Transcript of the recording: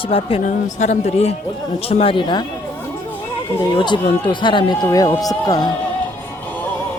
집 앞에는 사람들이 주말이라. 근데 요 집은 또 사람이 또 왜 없을까?